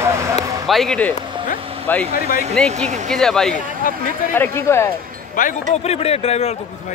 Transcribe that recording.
Bike किटे? Bike. अरे bike. नहीं, की जाए बाइक? आप नीचे। अरे की को है? बाइक ऊपर ही पड़े ड्राइवर तो कुछ।